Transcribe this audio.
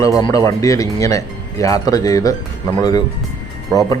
നമ്മുടെ വണ്ടിയിൽ ഇങ്ങനെ യാത്ര ചെയ്ത് നമ്മളൊരു പ്രോപ്പർട്ടി.